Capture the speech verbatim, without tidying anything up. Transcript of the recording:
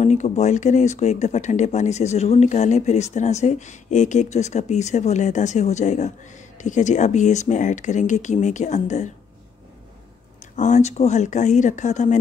को बॉईल करें, इसको एक दफ़ा ठंडे पानी से ज़रूर निकालें, फिर इस तरह से एक एक जो इसका पीस है वो अलहदा से हो जाएगा। ठीक है जी। अब ये इसमें ऐड करेंगे कीमे के अंदर। आंच को हल्का ही रखा था मैंने।